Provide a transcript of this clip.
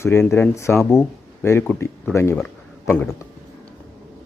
സുരേന്ദ്രൻ, സാബു വേലുക്കുട്ടി തുടങ്ങിയവർ പങ്കെടുത്തു.